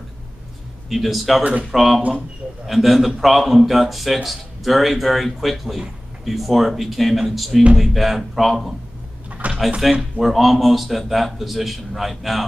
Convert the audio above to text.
He discovered a problem, and then the problem got fixed very, very quickly before it became an extremely bad problem. I think we're almost at that position right now.